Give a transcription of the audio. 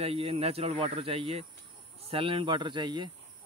चाहिए, natural water चाहिए, सैलिन water चाहिए।